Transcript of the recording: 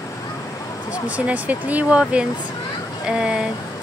Coś mi się naświetliło, więc.